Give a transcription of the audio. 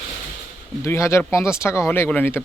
2050 টাকা হলে এগুলো নিতে।